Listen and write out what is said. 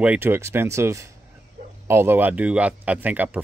Way too expensive. Although I think I prefer.